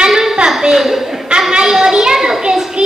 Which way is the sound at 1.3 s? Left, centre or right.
Right.